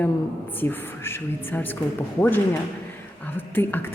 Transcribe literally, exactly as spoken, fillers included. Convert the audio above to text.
Німців швейцарського походження, а ти.